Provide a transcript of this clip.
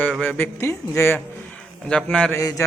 ব্যক্তি যে আপনার এই।